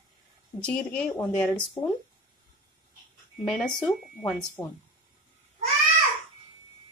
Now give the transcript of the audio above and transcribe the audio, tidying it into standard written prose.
ಜೀರಿಗೆ 1-2 ಸ್ಪೂನ್, ಮೆಣಸು 1 ಸ್ಪೂನ್.